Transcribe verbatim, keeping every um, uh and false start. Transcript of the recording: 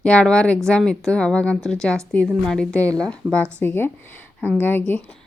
ಎರಡು ವಾರ ಎಕ್ಸಾಮ್ ಇತ್ತು, ಅವಾಗಂತೂ ಜಾಸ್ತಿ ಇದನ್ನು ಮಾಡಿದ್ದೇ ಇಲ್ಲ ಬಾಕ್ಸಿಗೆ. ಹಾಗಾಗಿ.